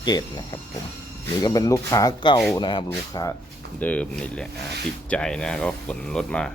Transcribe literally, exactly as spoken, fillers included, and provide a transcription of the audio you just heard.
เกตนะครับผมนี่ก็เป็นลูกค้าเก่านะครับ ลูกค้าเดิมนี่แหละอ่าติดใจนะก็ขนรถมา